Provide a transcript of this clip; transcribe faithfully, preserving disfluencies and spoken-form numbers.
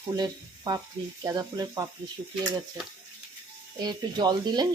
ফুলের পাপড়ি, গাঁদা ফুলের পাপড়ি শুকিয়ে গেছে। এ একটু জল দিলেই।